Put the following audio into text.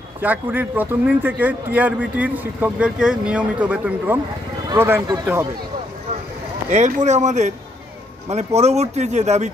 চাকুরির প্রথম দিন থেকে টিআরবিটির শিক্ষকদেরকে নিয়মিত বেতনক্রম প্রদান করতে হবে। এরপরে আমাদের পরবর্তী যে দাবি।